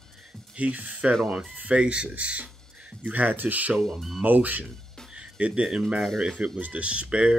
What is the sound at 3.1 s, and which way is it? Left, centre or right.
Speech, right.